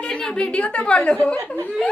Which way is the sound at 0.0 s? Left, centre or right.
Centre.